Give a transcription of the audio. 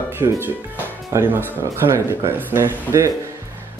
90ありますから、かなりでかいですね。で、